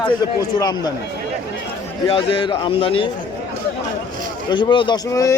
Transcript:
যে প্রচুর আমদানি, পেঁয়াজের আমদানি। রসিপুর দর্শক।